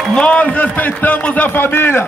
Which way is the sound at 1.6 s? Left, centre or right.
Left.